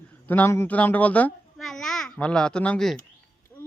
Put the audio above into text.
তোর নামটা বলতো? মালা। মাল্লা। তোর নাম কি?